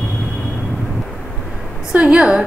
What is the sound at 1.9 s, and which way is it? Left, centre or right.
Speech, right.